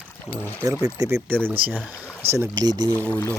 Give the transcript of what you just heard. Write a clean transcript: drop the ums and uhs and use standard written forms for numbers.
Pero 50-50 rin siya kasi nag-bleeding yung ulo.